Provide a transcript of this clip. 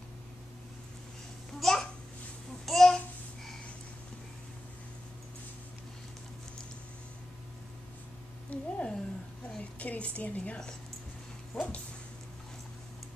Yeah, my kitty's standing up. Whoops.